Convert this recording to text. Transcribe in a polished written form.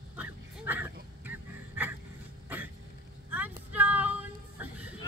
I'm Stones.